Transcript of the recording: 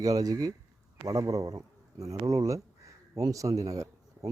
காலேஜுக்கு வடபுறம் வரும். இந்த நடுவில் உள்ள ஓம் சாந்தி நகர். ஓம்.